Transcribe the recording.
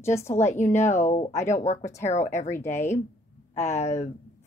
Just to let you know, I don't work with tarot every day.